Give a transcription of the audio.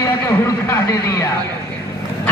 के हुड़का दे दिया।